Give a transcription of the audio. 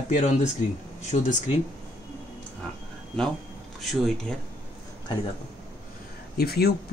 Appear on the screen. Show the screen. Now show it here. खाली दाखव. If you